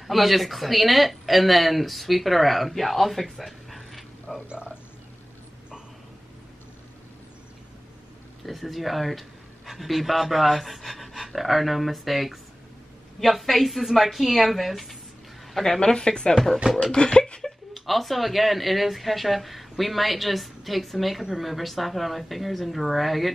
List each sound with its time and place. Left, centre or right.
0.0 s speech: centre
8.5 s speech: centre
15.5 s a woman's voice: centre
15.8 s a sound: left
17.4 s speech: centre